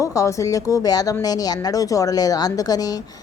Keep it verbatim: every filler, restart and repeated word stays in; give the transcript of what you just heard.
కౌసల్యకు భేదం నేను ఎన్నడూ చూడలేదు. అందుకని.